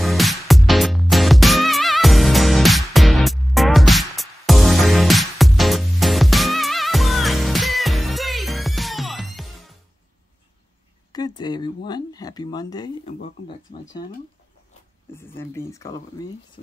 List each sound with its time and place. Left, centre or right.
0.0 s music: centre
11.1 s a sound: centre
15.1 s speech: centre
16.6 s speech: centre